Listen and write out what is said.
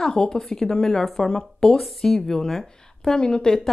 A roupa fique da melhor forma possível, né? Pra mim não ter